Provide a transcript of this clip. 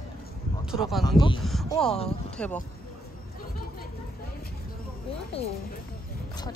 들어가는 거? 와, 대박. 오.